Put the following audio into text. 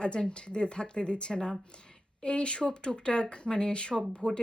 এজেন্টদের থাকতে দিচ্ছে না। এই সব টুকটাক মানে সব ভোটে।